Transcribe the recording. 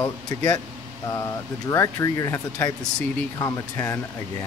To get the directory, you're gonna have to type the cd comma 10 again.